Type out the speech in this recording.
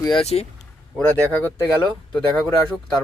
শুয়ে আছি, ওরা দেখা করতে গেল, তো দেখা করে আসুক। তারপর।